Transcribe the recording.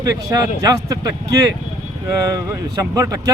पेक्षा जास्त टक्के, 100 टक्क्या.